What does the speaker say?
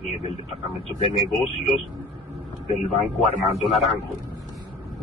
Del Departamento de Negocios del Banco Armando Naranjo.